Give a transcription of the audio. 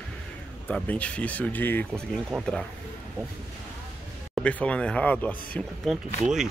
Tá bem difícil de conseguir encontrar. Bom, acabei falando errado, a 5.2.